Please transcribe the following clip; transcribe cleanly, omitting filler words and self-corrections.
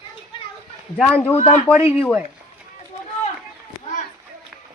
જાન જોવું તાન પડી ગયું હોય.